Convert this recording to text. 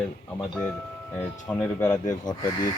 আমাদের ছনের বেড়া দিয়ে ঘরটা দিয়ে।